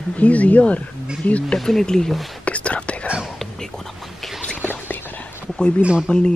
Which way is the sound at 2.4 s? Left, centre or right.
Left.